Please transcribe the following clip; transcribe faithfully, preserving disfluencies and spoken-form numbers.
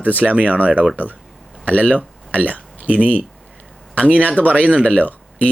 ഇസ്ലാമിയാണോ ഇടപെട്ടത്? അല്ലല്ലോ, അല്ല. ഇനി അങ്ങിനകത്ത് പറയുന്നുണ്ടല്ലോ.